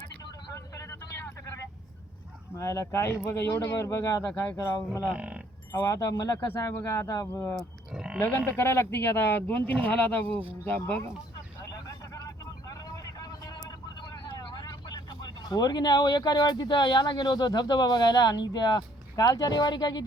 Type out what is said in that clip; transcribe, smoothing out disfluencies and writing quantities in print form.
मायला काय बघा एवढं बरं बघा आता काय करावं मला. अहो आता मला कसं आहे बघा, आता लग्न तर करायला लागते की आता 2-3 झालं आता बघ. पोरगी नाही अहो, एका रविवारी तिथं याला गेलो होतो धबधबा बघायला आणि त्या कालच्या रविवारी काय की.